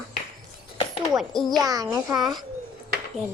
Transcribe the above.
ส่วนอีกอย่างนะคะ เดี๋ยว